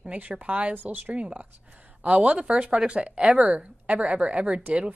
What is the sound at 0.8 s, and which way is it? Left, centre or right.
Speech, right.